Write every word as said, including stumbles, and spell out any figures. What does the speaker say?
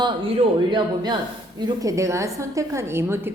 위로 올려보면 이렇게 내가 선택한 이모티콘.